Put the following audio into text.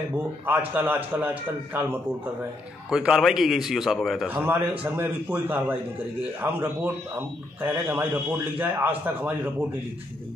वो आजकल आजकल आजकल टाल मटोल कर रहे हैं। कोई कार्रवाई की गई सीओ साहब वगैरह? हमारे समय अभी कोई कार्रवाई नहीं करी गई। हम कह रहे हैं कि हमारी रिपोर्ट लिख जाए, आज तक हमारी रिपोर्ट नहीं लिखी गई।